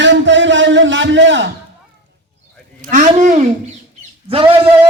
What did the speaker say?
ताई लाभल्या आणि जवळजवळ.